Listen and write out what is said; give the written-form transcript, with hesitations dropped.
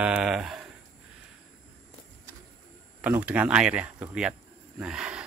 Penuh dengan air ya, tuh lihat. Nah.